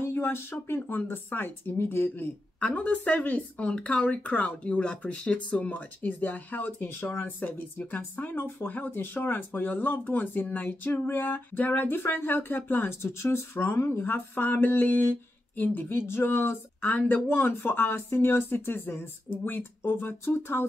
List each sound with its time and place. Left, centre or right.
0.0 s speech: left
2.6 s speech: left
14.0 s speech: left